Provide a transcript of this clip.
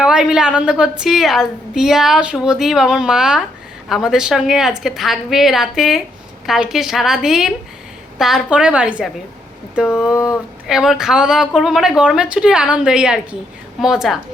সবাই মিলে আনন্দ করছি। আর দিয়া, শুভদীপ, আমার মা আমাদের সঙ্গে আজকে থাকবে রাতে, কালকে সারাদিন, তারপরে বাড়ি যাবে। তো এবার খাওয়া দাওয়া করবো, মানে গরমের ছুটির আনন্দ এই আর কি, মজা।